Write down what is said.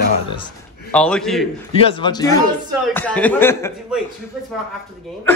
Know how it is. Oh, look, you guys are a bunch of Dude, I'm so excited. Wait, should we play tomorrow after the game?